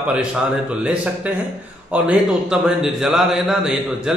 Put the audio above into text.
परेशान हैं तो ले सकते हैं, और नहीं तो उत्तम है निर्जला रहना, नहीं तो जल।